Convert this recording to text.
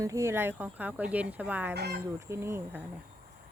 ที่อะไรของเขาก็เย็นสบายมันอยู่ที่นี่ค่ะเนี่ย